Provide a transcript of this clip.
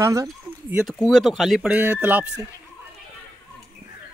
हाँ सर, ये तो कुएं तो खाली पड़े हैं तालाब से।